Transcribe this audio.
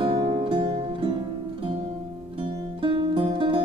(no speech)